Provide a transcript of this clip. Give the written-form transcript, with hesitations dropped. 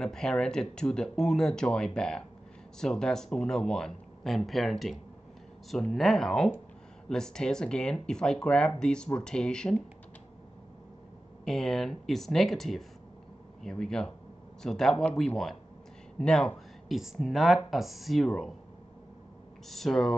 Parent it to the Una joy bag. So that's UNA1 and parenting. So now let's test again. If I grab this rotation and it's negative, here we go. So that's what we want. Now it's not a zero. So